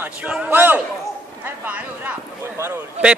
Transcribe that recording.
Oh!